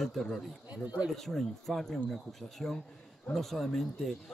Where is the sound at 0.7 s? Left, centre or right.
Right.